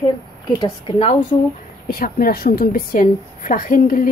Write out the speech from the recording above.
Geht das genauso. Ich habe mir das schon so ein bisschen flach hingelegt.